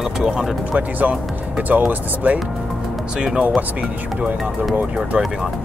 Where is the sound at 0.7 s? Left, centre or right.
Right.